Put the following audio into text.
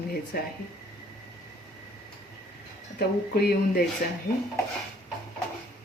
घ्यायचं आहे. आता उकळी येऊन द्यायचं आहे.